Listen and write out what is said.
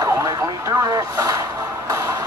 Don't make me do this.